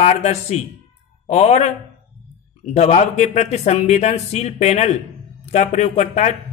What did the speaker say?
पारदर्शी और दबाव के प्रति संवेदनशील पैनल का प्रयोग करता है।